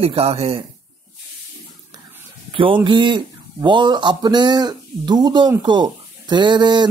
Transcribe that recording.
लिखा है, क्योंकि वह अपने दूतों को तेरे।